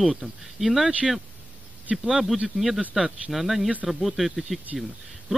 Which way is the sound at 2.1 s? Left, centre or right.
Centre.